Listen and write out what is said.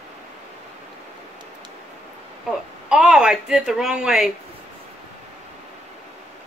Oh, I did it the wrong way.